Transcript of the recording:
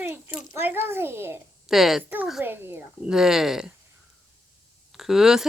좀 빨간색이에요. 네. 스트로베리랑. 네. 그.